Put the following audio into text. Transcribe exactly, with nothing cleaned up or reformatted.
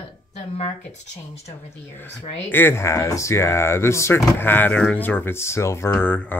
The market's changed over the years, right? It has, yeah. There's certain patterns, or if it's silver.